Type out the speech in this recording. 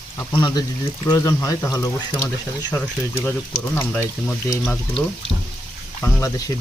আপনাদের যদি প্রয়োজন হয় তাহলে অবশ্যই আমাদের সাথে সরাসরি যোগাযোগ করুন। আমরা ইতিমধ্যে এই মাছগুলো বাংলাদেশের।